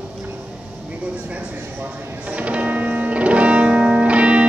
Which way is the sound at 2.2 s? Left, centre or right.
Right.